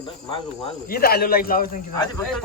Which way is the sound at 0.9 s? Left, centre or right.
Left.